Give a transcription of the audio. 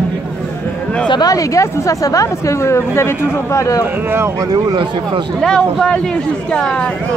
Ça va les gaz, tout ça, ça va? Parce que vous avez toujours pas de... Là, on va aller où là? C'est pas... Là, on va aller jusqu'à...